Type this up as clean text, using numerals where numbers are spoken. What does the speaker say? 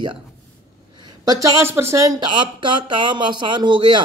50% आपका काम आसान हो गया।